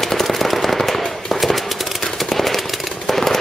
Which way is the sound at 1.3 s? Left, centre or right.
Centre.